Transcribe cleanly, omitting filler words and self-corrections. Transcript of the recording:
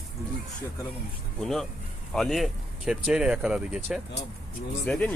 Bugün kuşu yakalamamışlar. Bunu Ali kepçeyle yakaladı geçen. Ya buralarda İzledin.